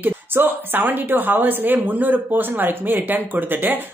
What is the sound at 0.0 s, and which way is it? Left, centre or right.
A woman's voice, right.